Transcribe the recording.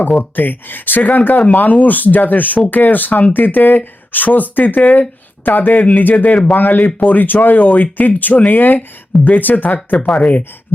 করতে, সেখানকার মানুষ যাতে সুখে শান্তিতে স্বস্তিতে তাদের নিজেদের বাঙালি পরিচয় ও ঐতিহ্য নিয়ে বেঁচে থাকতে পারে।